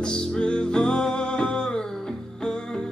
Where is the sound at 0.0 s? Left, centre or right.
Centre.